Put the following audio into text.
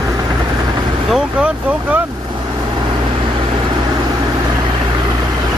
สูงเกิน สูงเกิน